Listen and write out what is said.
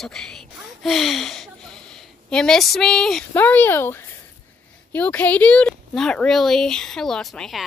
Okay. You miss me? Mario! You okay, dude? Not really. I lost my hat.